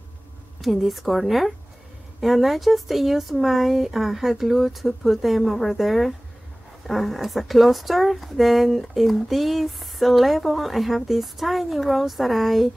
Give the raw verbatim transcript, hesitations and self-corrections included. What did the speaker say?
in this corner, and I just use my uh, hot glue to put them over there uh, as a cluster. Then in this level I have this tiny rose that I